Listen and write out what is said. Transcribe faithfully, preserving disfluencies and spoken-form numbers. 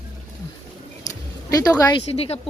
Dito guys, hindi ka po.